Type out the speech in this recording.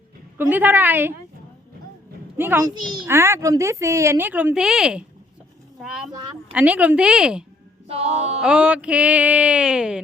กลุ่มที่เท่าไหร่ นี่ของกลุ่มที่สี่อันนี้กลุ่มที่ 3 อันนี้กลุ่มที่ 2 โอเค